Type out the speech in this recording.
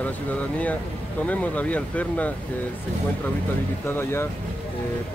A la ciudadanía, tomemos la vía alterna que se encuentra ahorita habilitada ya.